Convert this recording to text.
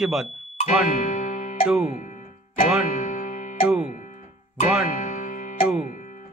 के बाद 1 2 1 2 1 2।